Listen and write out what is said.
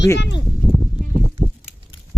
भी।